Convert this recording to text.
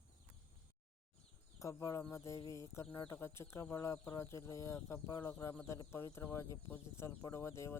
ಕಬ್ಬಾಳಮ್ಮ ದೇವಿ ಕರ್ನಾಟಕ ಚಿಕ್ಕಬಳ್ಳಾಪುರ ಜಿಲ್ಲೆಯ ಕಬ್ಬಾಳ ಗ್ರಾಮದಲ್ಲಿ ಪವಿತ್ರವಾಗಿ ಪೂಜಿಸಲ್ಪಡುವ ದೇವತೆ.